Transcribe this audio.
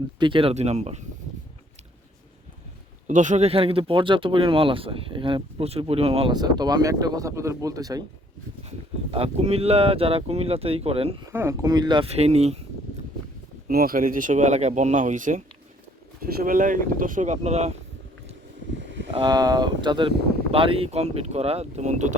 Picket আর 2 number. তো দর্শক, এখানে কিন্তু পর্যাপ্ত পরিমাণ মাল আছে, এখানে প্রচুর পরিমাণ মাল আছে। তবে আমি একটা কথা আপনাদের বলতে চাই, কুমিল্লা যারা কুমিল্লাতেই করেন, হ্যাঁ, কুমিল্লা, ফেনী, নোয়াখালী যেসব এলাকায় বন্যা হয়েছে সেসব এলাকায় কিন্তু দর্শক আপনারা যাদের বাড়ি কমপ্লিট করা, যেমন দোতলা।